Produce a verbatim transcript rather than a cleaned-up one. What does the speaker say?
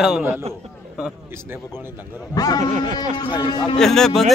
Hello, इसने पर कोई लंगर होना। इसने बंदे।